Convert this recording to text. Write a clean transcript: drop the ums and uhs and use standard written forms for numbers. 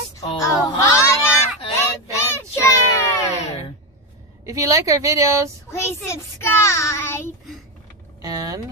Ohana Adventure. If you like our videos, please subscribe. And